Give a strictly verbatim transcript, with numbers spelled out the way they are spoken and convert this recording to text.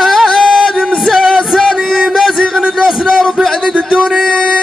المساساني مازيغ الناس ربع الدوني.